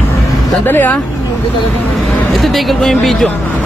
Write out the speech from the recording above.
Sandali ah. Ititigil ko yung video.